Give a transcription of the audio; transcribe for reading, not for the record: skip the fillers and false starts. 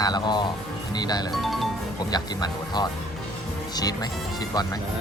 แล้วก็อันนี้ได้เลย ผมอยากกินมันหมูทอด ชีสไหมชีสบอลไหม